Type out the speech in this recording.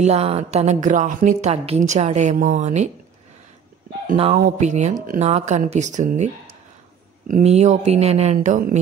ఇలా తన గ్రాఫ్ని తగ్గించాడేమో అని నా ఒపీనియన్, నాకు అనిపిస్తుంది. మీ ఒపీనియన్ ఏంటో.